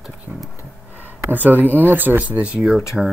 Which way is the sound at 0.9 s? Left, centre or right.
Right.